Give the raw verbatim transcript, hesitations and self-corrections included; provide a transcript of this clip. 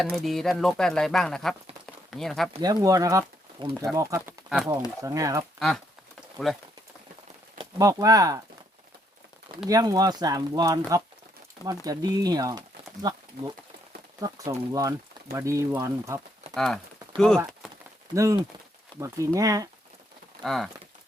านไม่ดีด้านลบด้านอะไรบ้างนะครับนี่นะครับ เลี้ยงวัวนะครับ ผมจะบอกครับเจ้าของสง่าครับ อ่ะ พูดเลย บอกว่า เลี้ยงวัวสามวันครับ มันจะดีเหรอสักสักสองวันบดีวันครับ อ่า คือ เพราะว่าหนึ่งบกินแง่ อ่า